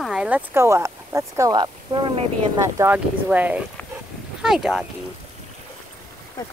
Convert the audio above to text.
Hi, let's go up. Let's go up. We're maybe in that doggy's way. Hi, doggy. Look.